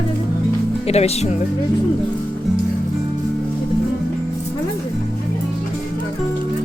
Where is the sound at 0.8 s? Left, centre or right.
Left.